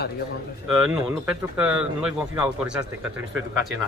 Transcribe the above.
Nu, nu, pentru că noi vom fi autorizați de către Ministerul Educației.